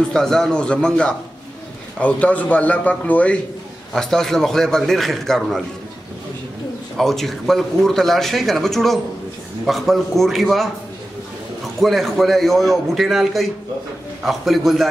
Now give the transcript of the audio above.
استادانو زمونږه او تاسو به الله پاک لوی استاسو له خدای پاک ډېر ښه کارونه لري. او چې خپل کور ته لاړ شئ که نه بچوړو، په خپل کور کې به ښکلی ښکلی یو یو بوټی نال کوي او خپلې ګلدانۍ.